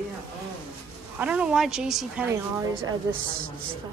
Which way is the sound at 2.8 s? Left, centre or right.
Right.